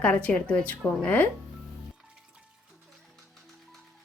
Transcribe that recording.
கரைச்சி எடுத்து வச்சுக்கோங்க.